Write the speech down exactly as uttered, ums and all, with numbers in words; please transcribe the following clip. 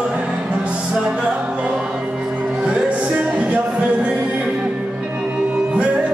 Να σ' αγαπώ, δεν σε ενδιαφέρει.